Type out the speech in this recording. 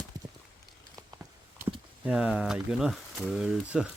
야, 이거는 벌써.